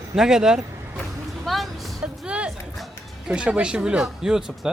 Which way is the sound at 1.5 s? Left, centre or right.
Centre.